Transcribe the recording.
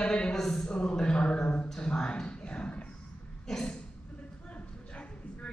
Of it, it was a little bit harder to find, yeah. Yes? For the Klimt, which I think is very